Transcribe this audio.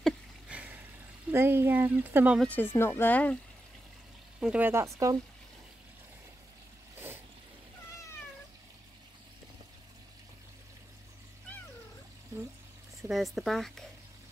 The thermometer's not there. Wonder where that's gone. So there's the back.